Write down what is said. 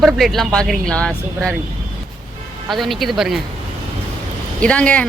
Number பிளேட்லாம் பார்க்குறீங்களா? சூப்பராக இருக்கு. அதுவும் நிற்கிது பாருங்க. இதாங்க.